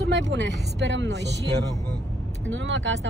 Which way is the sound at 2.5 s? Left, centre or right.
Right.